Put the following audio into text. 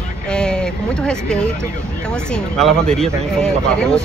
Com muito respeito. Então, assim, Na lavanderia também, fomos lavar queremos roupa.